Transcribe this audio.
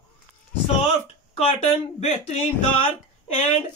Soft cotton, بہترین، dark and.